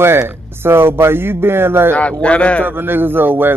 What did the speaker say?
Whack. So by you being like one of the type of niggas are whack.